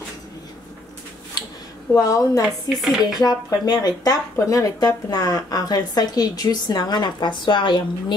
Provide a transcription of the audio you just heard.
Wow, nasisi déjà première étape. Première étape, na arinsaki juice na nga na passoire ya monene.